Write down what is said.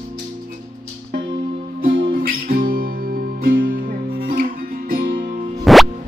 Come here.